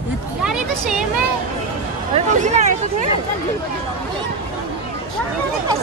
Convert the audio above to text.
यार ये तो सेम है। अरे तो उसी में आए तो थे।